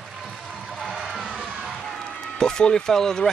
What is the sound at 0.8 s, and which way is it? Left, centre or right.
Music, centre.